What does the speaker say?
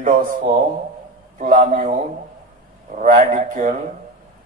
Endosperm, plumule, radicle.